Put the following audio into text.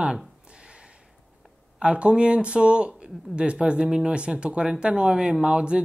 Al comienzo, después de 1949, Mao.